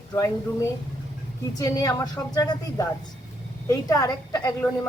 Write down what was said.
Drawing রুমে, কিচেনে, আমার সব জায়গাতেই গাছ। এইটা আরেকটা অ্যাগ্লোনিমা।